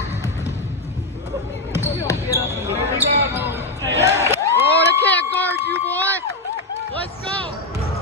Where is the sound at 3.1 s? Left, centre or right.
Right.